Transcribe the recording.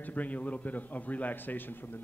To bring you a little bit of relaxation from the